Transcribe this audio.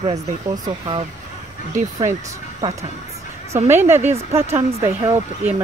They also have different patterns. So mainly these patterns, they help in